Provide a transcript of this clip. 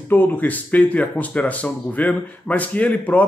Todo o respeito e a consideração do governo, mas que ele próprio